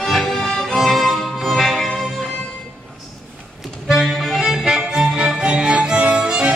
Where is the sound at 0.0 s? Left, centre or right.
Centre.